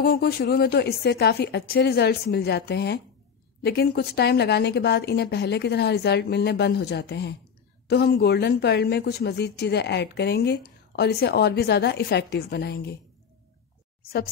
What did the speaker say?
लोगों को शुरू में तो इससे काफ़ी अच्छे रिजल्ट्स मिल जाते हैं, लेकिन कुछ टाइम लगाने के बाद इन्हें पहले की तरह रिजल्ट मिलने बंद हो जाते हैं। तो हम गोल्डन पर्ल में कुछ मज़ीद चीज़ें ऐड करेंगे और इसे और भी ज़्यादा इफ़ेक्टिव बनाएंगे। सबसे।